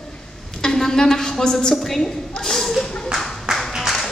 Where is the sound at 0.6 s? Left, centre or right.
Centre.